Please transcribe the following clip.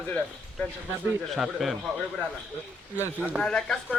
Shirt pant.